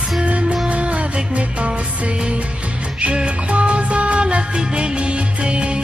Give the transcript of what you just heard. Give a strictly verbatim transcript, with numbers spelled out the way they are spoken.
Moi avec mes pensées, je crois à la fidélité.